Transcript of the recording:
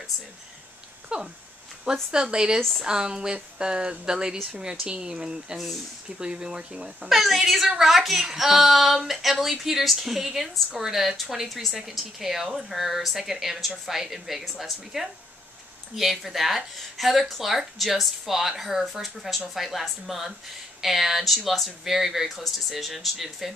Soon. Cool. What's the latest with the ladies from your team and people you've been working with? My ladies are rocking. Emily Peters Kagan scored a 23-second TKO in her second amateur fight in Vegas last weekend. Yay for that. Heather Clark just fought her first professional fight last month, and she lost a very, very close decision. She did a